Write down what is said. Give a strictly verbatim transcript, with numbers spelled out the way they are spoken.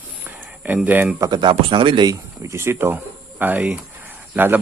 And then pagkatapos ng relay, which is ito, ay lalabas.